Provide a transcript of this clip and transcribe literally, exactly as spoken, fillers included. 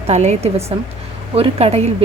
തലേ ദിവസം ഒരു കടയിൽ.